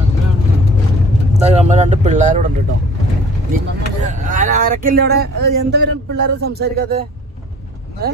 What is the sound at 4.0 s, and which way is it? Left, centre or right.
Speech, right.